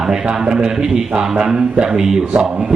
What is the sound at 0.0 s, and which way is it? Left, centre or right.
A man's voice, right.